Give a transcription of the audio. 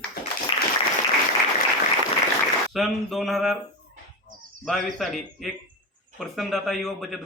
सन 2022 साली एक प्रसन्नदाता युवा बचत.